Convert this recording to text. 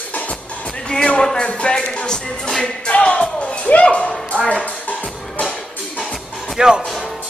Did you hear what that faggot just said to me? Oh! Woo! Alright. Yo.